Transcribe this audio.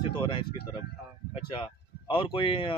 हो रहे हैं इसकी तरफ। हाँ। अच्छा, और कोई?